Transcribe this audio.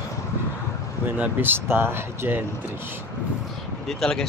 Buenavista Gentry. Hindi talaga.